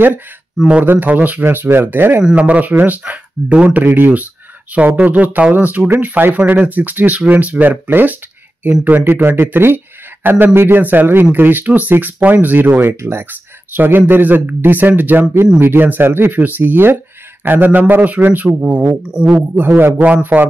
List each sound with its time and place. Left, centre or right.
0.6 s speech: centre
19.3 s speech: right